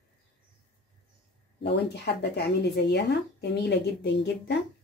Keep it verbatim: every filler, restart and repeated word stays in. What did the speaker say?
لو انت حابة تعملي زيها، جميلة جدا جدا.